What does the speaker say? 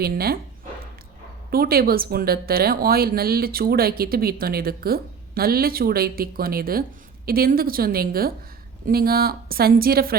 പിന്നെ 2 table spoon ಹತ್ತರ oil നല്ല ಚೂಡಾಕಿತ್ತು ಬೀತೋನೆ. ಇದಕ್ಕೆ നല്ല ಚೂಡೈತಿಕ್ಕೋನಿದು. ಇದು ಎಂದಕ್ಕೆ ಚೊಂದೆಂಗ್ ನಿಂಗ ಸಂಜೀರ ಫ್ರೈ.